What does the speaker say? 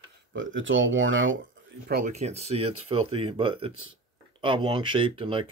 But it's all worn out. You probably can't see, it's filthy, but it's oblong shaped and I